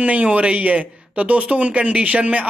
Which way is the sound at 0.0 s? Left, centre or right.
Right.